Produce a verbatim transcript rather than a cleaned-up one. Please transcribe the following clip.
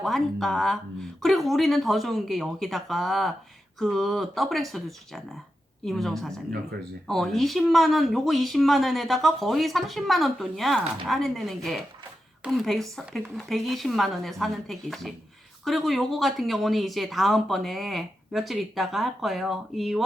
하니까. 음, 음. 그리고 우리는 더 좋은 게 여기다가 그 더블 엑스도 주잖아. 이무정 사장님이. 음, 어, 그러지. 어, 네. 이십만 원, 요거 이십만 원에다가 거의 삼십만 원 돈이야. 할인되는 게. 그럼 백, 백, 백이십만 원에 사는 택이지. 그리고 요거 같은 경우는 이제 다음번에 며칠 있다가 할 거예요. 이월.